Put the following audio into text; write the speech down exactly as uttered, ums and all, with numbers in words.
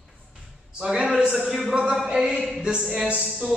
So again, what is the cube root of eight? This is two.